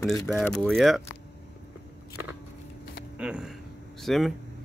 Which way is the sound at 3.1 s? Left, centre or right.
Centre.